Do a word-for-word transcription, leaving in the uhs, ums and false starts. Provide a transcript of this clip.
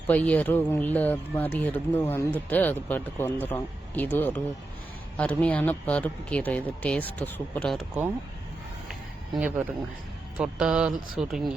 பையரும் இல்லை, அது மாதிரி இருந்து வந்துட்டு அது பாட்டுக்கு வந்துடும். இது ஒரு அருமையான பருப்பு கீரை. இது டேஸ்ட்டு சூப்பராக இருக்கும். இங்கே பாருங்கள், தொட்டால் சுருங்கி.